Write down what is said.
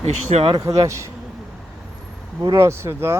İşte arkadaş, burası da.